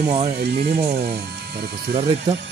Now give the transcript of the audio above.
El mínimo para costura recta.